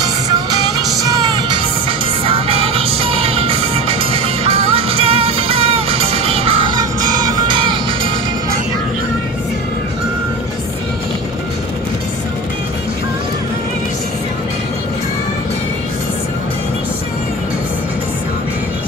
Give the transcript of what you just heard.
So many shapes, so many shapes. We all look different, we all look different. But our hearts are all the same. So many colors, so many colors, so many shapes, so many.